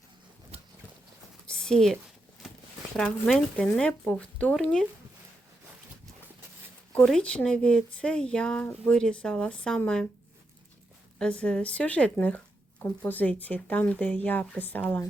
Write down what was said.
Всі фрагменти неповторні. Коричневі це я вирізала саме з сюжетних композицій, там, де я писала.